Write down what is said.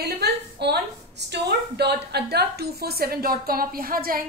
Available on store.adda247.com। आप यहाँ जाएंगे।